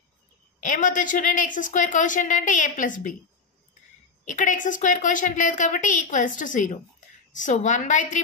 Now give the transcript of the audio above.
ఏమవుతుంది చూడండి, X square coefficient అంటే ఏ ప్లస్ బి. ఇక్కడ X square coefficient లేదు కాబట్టి equals to 0. So 1 by 3.